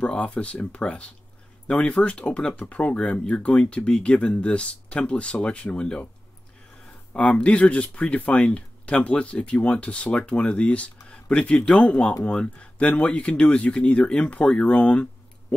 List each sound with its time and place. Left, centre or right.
0.0 s speech: left
7.2 s speech: left